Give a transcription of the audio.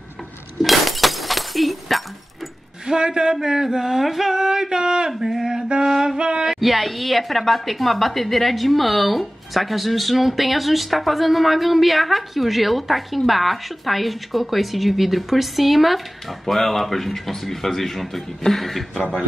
Eita! Vai dar merda, vai dar merda, vai. E aí é pra bater com uma batedeira de mão. Só que a gente não tem, a gente tá fazendo uma gambiarra aqui. O gelo tá aqui embaixo, tá? E a gente colocou esse de vidro por cima. Apoia lá pra gente conseguir fazer junto aqui, que a gente vai ter que trabalhar.